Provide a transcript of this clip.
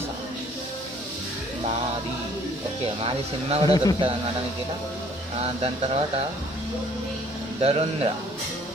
మాది, ఓకే, మాది సినిమా కూడా దొరుకుతుంది అన్నమాట మీకు ఇక్కడ. దాని తర్వాత ధరుంద్ర.